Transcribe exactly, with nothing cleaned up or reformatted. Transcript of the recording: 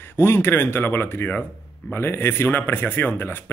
Un incremento en la volatilidad, ¿vale? Es decir, una apreciación de las